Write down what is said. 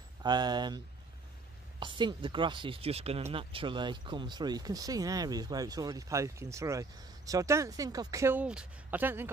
I think the grass is just going to naturally come through. You can see in areas where it's already poking through. So I don't think I've